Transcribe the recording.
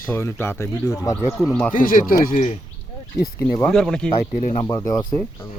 বা যে কোনো মাছের জন্য স্ক্রিনে বা টাইটেলে নাম্বার দেওয়া আছে।